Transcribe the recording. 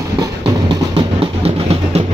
(no speech)